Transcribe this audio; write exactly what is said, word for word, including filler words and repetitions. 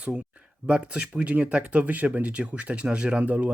Bo jak coś pójdzie nie tak, to wy się będziecie huśtać na żyrandolu.